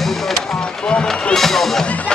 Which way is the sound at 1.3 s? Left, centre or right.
Centre.